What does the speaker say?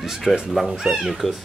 Distressed lungs, right, mucus.